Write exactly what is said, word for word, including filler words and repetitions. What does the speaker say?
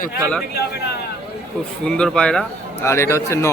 Colour, খুব সুন্দর পায়রা। আর এটা হচ্ছে নর।